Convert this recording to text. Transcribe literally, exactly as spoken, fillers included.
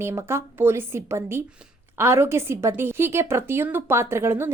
ನೇಮಕ, ಪೊಲೀಸ್ ಸಿಬ್ಬಂದಿ, ಆರೋಗ್ಯ ಸಿಬ್ಬಂದಿ, ಹೀಗೆ ಪ್ರತಿಯೊಂದು ಪಾತ್ರಗಳನ್ನು.